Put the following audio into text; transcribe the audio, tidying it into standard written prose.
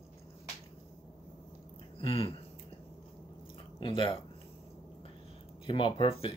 Look at that. Came out perfect.